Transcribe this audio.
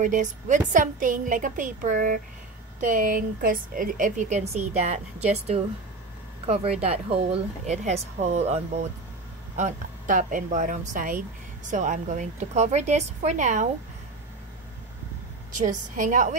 This with something like a paper thing, because if you can see that, just to cover that hole, it has hole on both, on top and bottom side. So I'm going to cover this for now. Just hang out with.